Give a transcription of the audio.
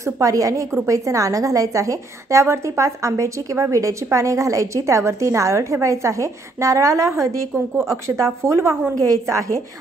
सुपारी आणि 1 रुपयाचं नाणं घालायचं आहे. त्यावरती 5 आंब्याची किंवा विड्याची पाने घालायची, त्यावरती नारळ ठेवायचा आहे. नारळाला हळदी कुंकू अक्षता फूल वाहून घ्यायचं आहे.